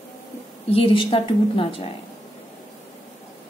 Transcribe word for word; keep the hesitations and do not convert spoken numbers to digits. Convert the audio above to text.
ये रिश्ता टूट ना जाए।